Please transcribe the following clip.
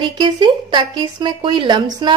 तरीके से, ताकि इसमें कोई लम्स ना।